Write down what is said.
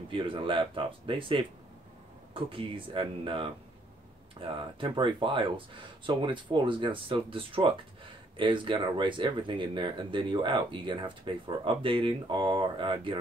Computers and laptops. They save cookies and temporary files, so when it's full, it's gonna self-destruct. It's gonna erase everything in there, and then you're out. You're gonna have to pay for updating or get